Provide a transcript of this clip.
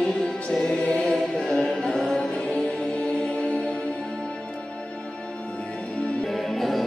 ചേർക്കണമേ.